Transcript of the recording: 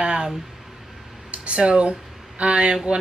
So I am going